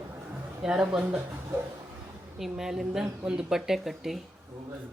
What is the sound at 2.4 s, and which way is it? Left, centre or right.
Speech, centre.